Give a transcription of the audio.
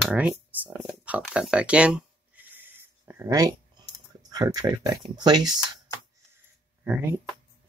Alright, so I'm going to pop that back in. Alright, put the hard drive back in place. Alright.